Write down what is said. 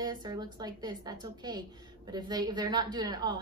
Or looks like this, that's okay. But if they're not doing it at all,